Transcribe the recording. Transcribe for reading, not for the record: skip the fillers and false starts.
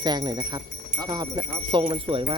แซงหน่อยนะครับ ชอบนะทรงมันสวยมาก